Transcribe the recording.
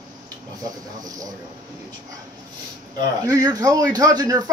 My fucking mouth is watering like a bitch. All right. Dude, you're totally touching your